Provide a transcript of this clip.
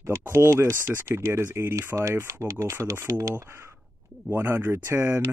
The coldest this could get is 85. We'll go for the full 110.